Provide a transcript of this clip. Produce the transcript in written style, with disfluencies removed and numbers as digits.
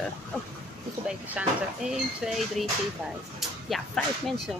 Oh, hoeveel bekers staan er? 1, 2, 3, 4, 5. Ja, 5 mensen.